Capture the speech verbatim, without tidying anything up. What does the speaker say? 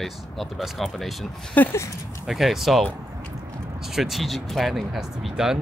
Not the best combination. Okay, so strategic planning has to be done.